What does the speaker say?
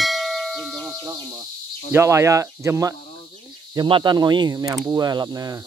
Jok waya jembatan ngoi me ampu lap na.